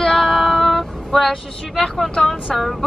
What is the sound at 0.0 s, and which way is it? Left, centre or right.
Female singing, centre.